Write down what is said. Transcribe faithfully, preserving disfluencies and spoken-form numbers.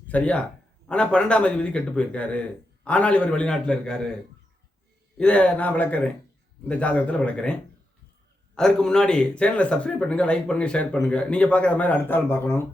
சரியா? ஆனால் பன்னெண்டாம் அதிபதி கெட்டு போயிருக்காரு. ஆனால் இவர் வெளிநாட்டில் இருக்கார். இதை நான் விளக்குறேன், இந்த ஜாதகத்தில் விளக்குறேன். அதற்கு முன்னாடி சேனலை சப்ஸ்கிரைப் பண்ணுங்கள், லைக் பண்ணுங்கள், ஷேர் பண்ணுங்கள். நீங்கள் பார்க்குற மாதிரி அடுத்த ஆள் பார்க்கணும்.